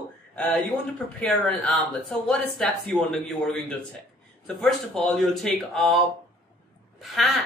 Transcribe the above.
You want to prepare an omelette. So what are steps you are going to take? So first of all, you'll take a pan.